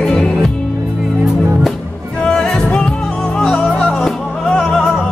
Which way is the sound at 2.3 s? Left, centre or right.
Centre.